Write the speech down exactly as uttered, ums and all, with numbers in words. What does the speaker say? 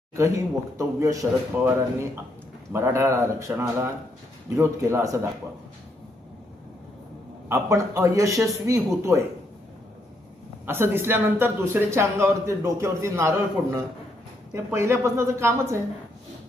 एकही वक्तव्य शरद पवारांनी मराठा आरक्षणाला विरोध केला असं दाखवा. आपण अयशस्वी होतोय असं दिसल्यानंतर दुसऱ्याच्या अंगावरती, डोक्यावरती नारळ फोडणं हे पहिल्यापासून कामच आहे.